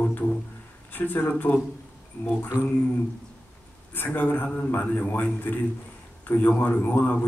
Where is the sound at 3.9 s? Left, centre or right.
Left.